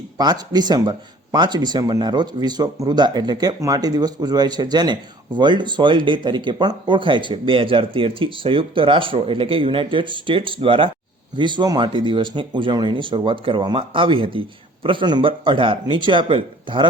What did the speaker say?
5 December. 5 ડિસેમ્બરના રોજ વિશ્વ મૃદા એટલે કે માટી દિવસ ઉજવાય છે, જેને world soil day તરીકે પણ ઓળખાય છે. 2013થી સંયુક્ત રાષ્ટ્રો એટલે કે યુનાઇટેડ સ્ટેટ્સ દ્વારા વિશ્વ માટી દિવસની ઉજવણીની શરૂઆત કરવામાં આવી હતી. પ્રશ્ન નંબર 18. નીચે આપેલ ધારા